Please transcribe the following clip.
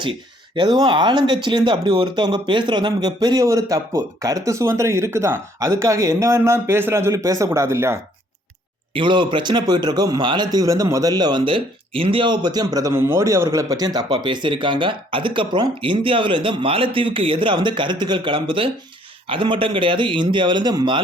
எதுவும் ஆளுங்கட்சியிலேருந்து அப்படி ஒருத்தவங்க பேசுறது தான் மிகப்பெரிய ஒரு தப்பு. கருத்து சுதந்திரம் இருக்குதான், அதுக்காக என்ன வேணா பேசலாம்னு சொல்லி பேசக்கூடாது இல்லையா? இவ்வளோ பிரச்சனை போயிட்டு இருக்கோம். மாலத்தீவுலேருந்து முதல்ல வந்து இந்தியாவை பற்றியும் பிரதமர் மோடி அவர்களை பற்றியும் தப்பாக பேசியிருக்காங்க. அதுக்கப்புறம் இந்தியாவிலேருந்து மாலத்தீவுக்கு எதிராக வந்து கருத்துக்கள் கிளம்புது. அது மட்டும் கிடையாது, இந்தியாவிலேருந்து.